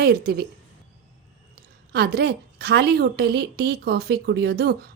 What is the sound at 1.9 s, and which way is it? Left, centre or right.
A woman's voice, right.